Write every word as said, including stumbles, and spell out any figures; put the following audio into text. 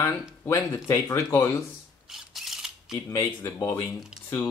And when the tape recoils, it makes the bobbin to